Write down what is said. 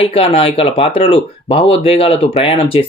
నాయికా నాయకుల పాత్రలు భావోద్వేగాలతో ప్రయాణం చేస్తాయి.